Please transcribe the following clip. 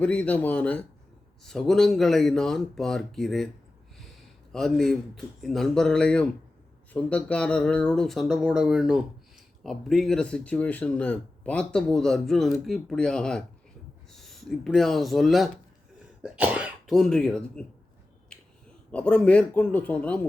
விபரீதமான சகுனங்களை நான் பார்க்கிறேன். அது நீ நண்பர்களையும் சொந்தக்காரர்களோடும் சண்டை போட வேண்டும் அப்படிங்கிற சுச்சுவேஷனை பார்த்தபோது அர்ஜுனனுக்கு இப்படியாக சொல்ல தோன்றுகிறது. அப்புறம் மேற்கொண்டு சொல்கிறான்.